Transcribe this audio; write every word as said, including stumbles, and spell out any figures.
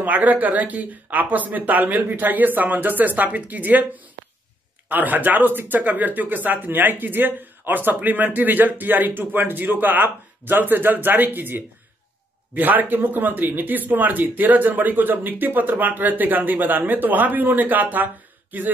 हम आग्रह कर रहे हैं कि आपस में तालमेल बिठाइए, सामंजस्य स्थापित कीजिए और हजारों शिक्षक अभ्यर्थियों के साथ न्याय कीजिए और supplementary result T R E two point zero का आप जल्द से जल्द जारी कीजिए। बिहार के मुख्यमंत्री नीतीश कुमार जी तेरह जनवरी को जब नियुक्ति पत्र बांट रहे थे गांधी मैदान में, तो वहां भी उन्होंने कहा था कि।